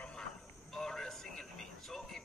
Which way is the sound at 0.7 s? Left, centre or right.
Centre.